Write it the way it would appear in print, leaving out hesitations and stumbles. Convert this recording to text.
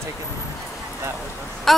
Taking that with us. Oh.